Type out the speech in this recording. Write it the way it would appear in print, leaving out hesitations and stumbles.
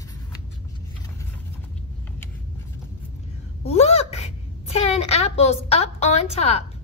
Look! 10 apples up on top.